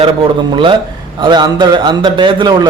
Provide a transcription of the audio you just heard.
ஏற போகிறதும் இல்லை. அது அந்த அந்த டயத்தில் உள்ள.